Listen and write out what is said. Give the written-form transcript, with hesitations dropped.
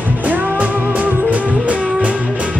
You.